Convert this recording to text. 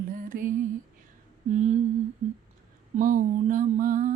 மௌனமா.